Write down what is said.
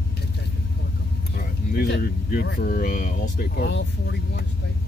Take that to the park office. All right, and these are good for all state parks? All 41 state.